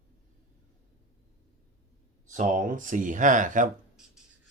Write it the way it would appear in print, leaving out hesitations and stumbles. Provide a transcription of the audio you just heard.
2 4 5ครับ